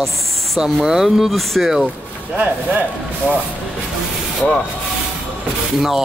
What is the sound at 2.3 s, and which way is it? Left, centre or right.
Speech, right.